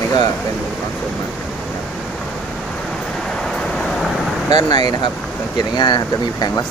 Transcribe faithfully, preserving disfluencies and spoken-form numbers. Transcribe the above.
นี่ก็เป็นคอนโซลใหม่นะครับ ด้านในนะครับ สังเกตง่ายๆนะครับ จะมีแผงลัก